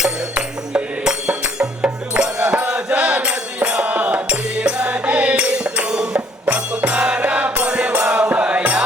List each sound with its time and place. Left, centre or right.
1.0 s music: centre
6.1 s music: right